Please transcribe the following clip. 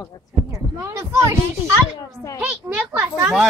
The force. Hey, Nicholas.